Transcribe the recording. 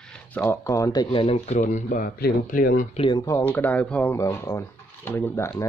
ស្អកកបន្តិចថ្ងៃហ្នឹងគ្រុនបាទភ្លៀងភ្លៀងភ្លៀងផងក្តៅផងបងប្អូនឥឡូវខ្ញុំដាក់ណា។